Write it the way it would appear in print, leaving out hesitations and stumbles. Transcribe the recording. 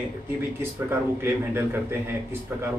कि भी किस प्रकार वो क्लेम हैंडल करते हैं, किस प्रकार।